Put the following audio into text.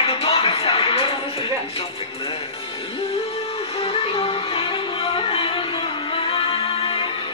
Something.